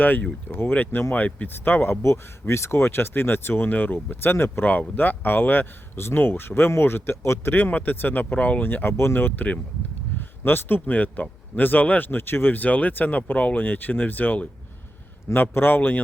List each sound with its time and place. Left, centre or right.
0.0 s speech: left
2.5 s speech: left
4.6 s speech: left
7.2 s speech: left
7.5 s speech: left